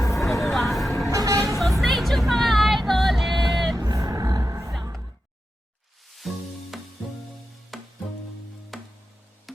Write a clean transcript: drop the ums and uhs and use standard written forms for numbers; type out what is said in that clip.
Kumukuha. So stay tuned, mga idol, and